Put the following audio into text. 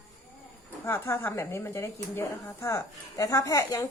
เพราะถ้าทำแบบนี้มันจะได้กินเยอะนะคะ แต่ถ้าแพะยัง